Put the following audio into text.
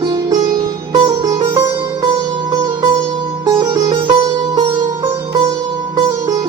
(no speech)